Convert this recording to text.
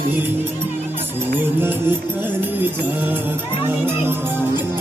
Solar कर जाता।